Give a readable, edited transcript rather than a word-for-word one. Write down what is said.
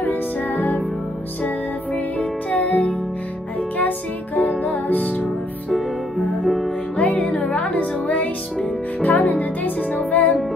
His arrows every day. I guess he got lost or flew away. Waiting around is a waste, been counting the days since November.